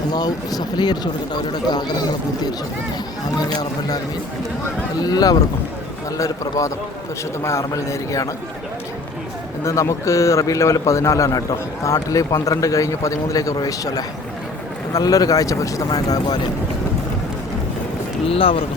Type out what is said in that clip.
അള്ളാഹു സഫലീകരിച്ചു കൊടുക്കട്ടെ, അവരുടെ ആഗ്രഹങ്ങൾ പൂർത്തീകരിച്ചു കൊടുക്കട്ടെ. ആമീൻ യാ റബ്ബൽ ആലമീൻ. എല്ലാവർക്കും നല്ലൊരു പ്രഭാതം പരിശുദ്ധമായ ഹറമിൽ നേരുകയാണ്. ഇന്ന് നമുക്ക് റബീഉൽ അവ്വൽ 14 കേട്ടോ. നാട്ടിൽ 12 കഴിഞ്ഞ് 13ലേക്ക് പ്രവേശിച്ചു അല്ലേ. നല്ലൊരു കാഴ്ച, പരിശുദ്ധമായ കഅബാലയം. എല്ലാവർക്കും.